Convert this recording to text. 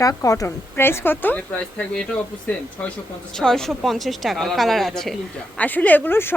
Cotton price কত? Price থাকবে এটাও আপু সেম 650 টাকা। 650 টাকা। কালার আছে। আসলে এগুলো।